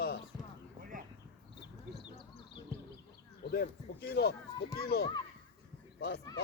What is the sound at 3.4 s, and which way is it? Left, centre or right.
Speech, left.